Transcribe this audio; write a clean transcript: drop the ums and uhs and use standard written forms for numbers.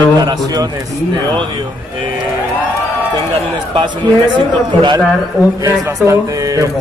Declaraciones de odio tengan un espacio en un recinto plural es bastante.